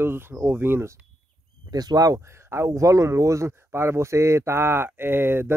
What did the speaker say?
Os ovinos. Pessoal, o volumoso para você tá dando.